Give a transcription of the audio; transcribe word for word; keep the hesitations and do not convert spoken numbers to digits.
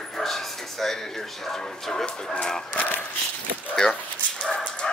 She's excited here. She's doing terrific now. Here.